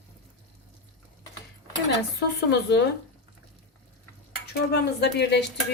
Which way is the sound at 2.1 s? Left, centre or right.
Left.